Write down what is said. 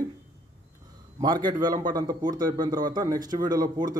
Market వేలంపాట అంతా పూర్తి అయిపోయిన తర్వాత నెక్స్ట్ వీడియోలో పూర్తి.